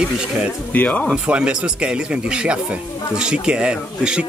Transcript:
Ewigkeit. Ja. Und vor allem, weißt du, was geil ist? Wir haben die Schärfe. Das schicke Ei. Das schicke.